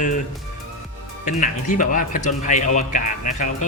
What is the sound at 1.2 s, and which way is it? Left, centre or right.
Speech, left.